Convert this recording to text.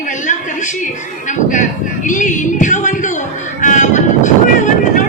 ನೀವೆಲ್ಲ ಕರೆಸಿ ನಮ್ಗ ಇಲ್ಲಿ ಇಂಥ ಒಂದು ಭವ್ಯ ಒಂದು.